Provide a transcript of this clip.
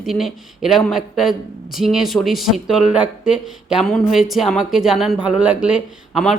দিনে এরকম একটা ঝিঙে শরীর শীতল রাখতে কেমন হয়েছে আমাকে জানান। ভালো লাগলে আমার।